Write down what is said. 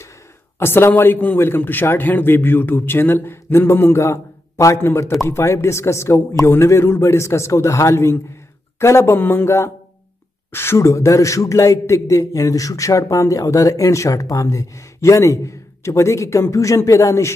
السلام علیکم، welcome to Shorthand Web YouTube channel. نن به مونږه part number 35 discuss کو، یو نوی rule به discuss کو د halving. کله به مونږه should، دا should like ټیک دی، یعنی د should short form دی او دا د and short form دی، یعنی چې په دې کې confusion پیدا نشي.